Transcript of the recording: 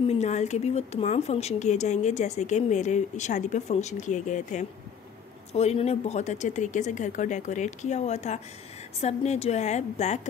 मिनाल के भी वो तमाम फंक्शन किए जाएंगे जैसे कि मेरे शादी पे फंक्शन किए गए थे। और इन्होंने बहुत अच्छे तरीके से घर को डेकोरेट किया हुआ था। सब ने जो है ब्लैक।